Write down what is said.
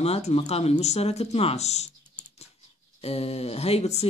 المقام المشترك 12، هي بتصير.